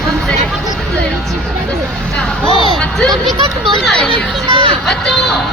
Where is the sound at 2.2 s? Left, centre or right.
Centre.